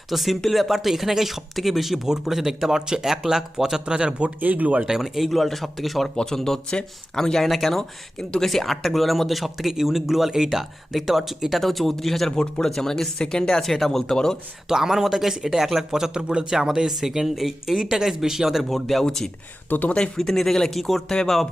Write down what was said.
তো সিম্পল ব্যাপার। তো এখানে গাইস সব থেকে বেশি ভোট পড়েছে দেখতে পাচ্ছ 1,75,000 ভোট এই গ্লোয়ালটাই, মানে এই গ্লোয়ালটা সব থেকে সবার পছন্দ হচ্ছে, আমি জানি না কেন, কিন্তু গাইস এই 8টা গ্লোয়ালের মধ্যে সব থেকে ইউনিক গ্লোয়াল এইটা দেখতে পাচ্ছি, এটাতেও 34,000 ভোট পড়েছে, মানে কি সেকেন্ডে আছে এটা বলতে পারো। তো আমার মতে গাইস এটা 1,75,000 পড়েছে, আমাদের সেকেন্ড এইটা গাইস বেশি আমাদের ভোট দেওয়া উচিত। তো তোমাদের ফ্রিতে নিতে গেলে কী করতে হবে বা